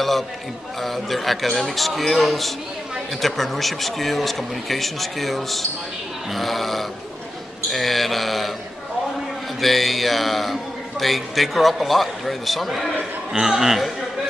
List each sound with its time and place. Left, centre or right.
0.8 s a man's voice: centre
9.6 s a man's voice: centre